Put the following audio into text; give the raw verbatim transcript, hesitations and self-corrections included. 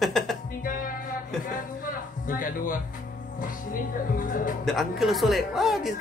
Tiga tiga dua. Tiga dua. The uncle also like, wow, this.